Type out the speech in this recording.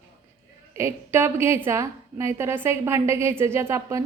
एक टब घ्यायचा, नाहीतर असं एक भांडं घ्यायचं ज्यात आपण.